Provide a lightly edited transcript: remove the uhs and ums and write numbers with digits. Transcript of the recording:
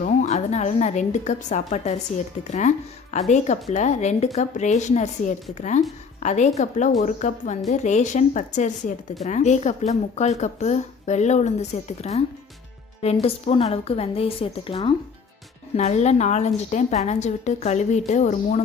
அதனால் நான் 2 கப் சாப்பாட்டு அரிசி எடுத்துக்கிறேன். அதே கப்பில் 2 கப் ரேஷன் அரிசி எடுத்துக்கிறேன். அதே கப்பில் 1 கப் வந்து ரேஷன் பச்சை அரிசி எடுத்துக்கிறேன். அதே கப்பில் 3/4 கப்பு வெள்ளை உளுந்து சேர்த்துக்கிறேன். 2 ஸ்பூன் அளவுக்கு வெந்தயம் சேர்த்துக்கலாம். நல்லா 4-5 டைம் பிணைஞ்சு விட்டு கழுவிட்டு ஒரு 3